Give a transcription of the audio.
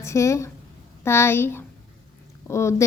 আছে, তাই ওদের।